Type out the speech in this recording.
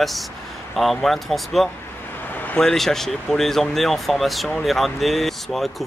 Un moyen de transport pour aller les chercher, pour les emmener en formation, les ramener, soit.